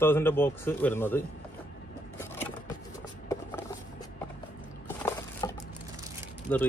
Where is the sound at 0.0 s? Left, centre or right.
Centre.